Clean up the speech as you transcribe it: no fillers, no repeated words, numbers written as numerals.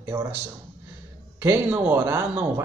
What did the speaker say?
É oração. Quem não orar não vai.